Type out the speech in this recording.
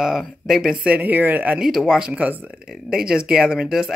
They've been sitting here. I need to wash them because they just gathering dust.